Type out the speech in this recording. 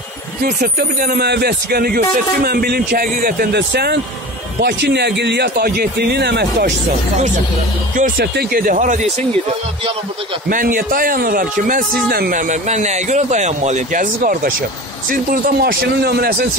Görsət də bir dənə mənə vəsiqəni göstər ki, mən bilim ki, həqiqətən də sən Bakı Nəqliyyat Agentliyinin əməkdaşısan. Görsət də gedək, hara deyirsən gedək. Mən niyə dayanıram ki? Mən sizlə mən nəyə görə dayanmalıyam ki, əziz qardaşım? Siz burada maşının nömrəsini.